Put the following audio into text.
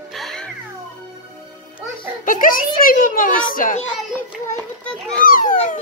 Покажи своего малыша.